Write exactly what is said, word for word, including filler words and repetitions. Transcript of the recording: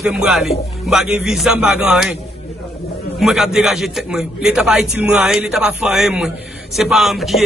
M prale. M pa gen viza, m pa gen anyen. Mwen k ap degaje tèt mwen. Leta pa itil mwen anyen, Leta pa fè anyen mwen. Se pa m ki.